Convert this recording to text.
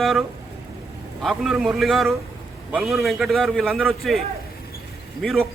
గారు, ఆకునూరి మురళి గారు, బల్మూరి వెంకట్ గారు వీళ్ళందరూ వచ్చి మీరు.